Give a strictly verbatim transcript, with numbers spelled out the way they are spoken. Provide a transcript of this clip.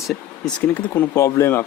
স্ক্রিনে কিন্তু কোনো প্রবলেম।